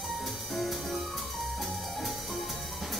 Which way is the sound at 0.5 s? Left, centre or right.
Centre.